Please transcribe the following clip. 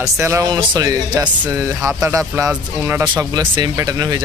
আর seller sorry just হাতাটা plus ওনাটা সবগুলো সেম প্যাটার্নের হয়ে।